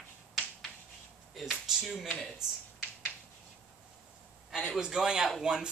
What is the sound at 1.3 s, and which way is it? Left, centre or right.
Speech, centre.